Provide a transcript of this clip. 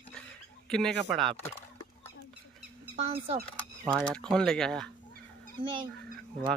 कितने का पड़ा आपके? 500। वाह यार, कौन लेके आया? मैं। वाह।